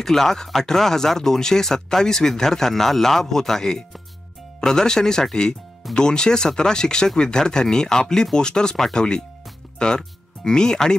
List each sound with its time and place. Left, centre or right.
0.0 s speech: centre